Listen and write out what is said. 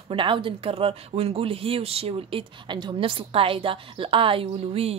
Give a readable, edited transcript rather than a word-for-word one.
ونعاود نكرر ونقول he وال she وال it عندهم نفس القاعدة، ال I وال we.